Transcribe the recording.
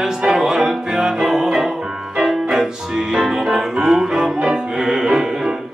Maestro al piano, vencido por una mujer.